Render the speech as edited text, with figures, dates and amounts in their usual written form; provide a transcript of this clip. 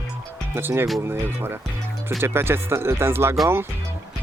Znaczy nie główny, Jezus Maria. Przyczepiacie ten z lagą.